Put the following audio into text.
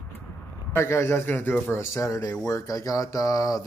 All right, guys, that's going to do it for a Saturday work. I got